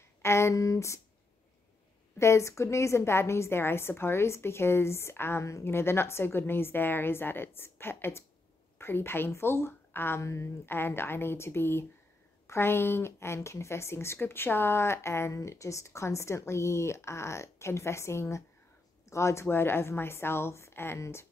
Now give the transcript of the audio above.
And there's good news and bad news there, I suppose, because, you know, the not so good news there is that it's pretty painful, and I need to be praying and confessing scripture and just constantly confessing God's word over myself and